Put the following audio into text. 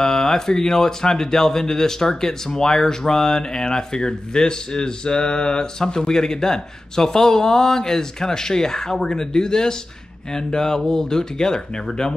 I figured, you know, it's time to delve into this, start getting some wires run, and I figured this is something we got to get done. So follow along as kind of show you how we're going to do this, and we'll do it together. Never done